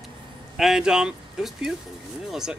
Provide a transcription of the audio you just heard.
And it was beautiful, you know. I was like,